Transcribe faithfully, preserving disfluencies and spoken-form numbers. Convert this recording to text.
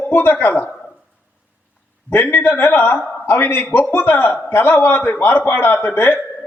ಗೊಬ್ಬುದ ಕಲ ಬೆನ್ನಿದ ನೆಲ ಅವಿನಿ ಗೊಬ್ಬುದ ಕಲವಾದ ಮಾರ್ಪಾಡಾತಂಡೆ.